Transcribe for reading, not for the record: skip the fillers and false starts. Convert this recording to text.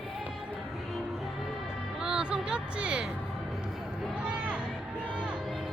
어, 손 꼈지?